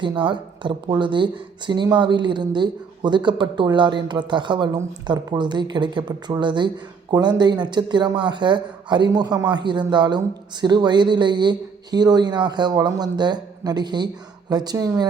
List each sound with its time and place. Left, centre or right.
0.0 s speech: right